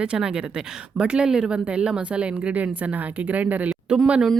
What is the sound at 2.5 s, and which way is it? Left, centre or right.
A woman's voice, right.